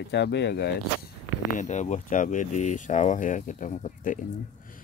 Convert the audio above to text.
Cabai ya guys. Ini ada buah cabai di sawah ya, kita mau petik ini.